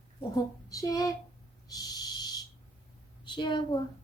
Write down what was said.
어, 쉬해. 쉬. 쉬하고 와.